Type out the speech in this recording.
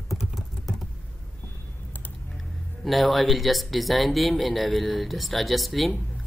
Now I will just design them and I will just adjust them.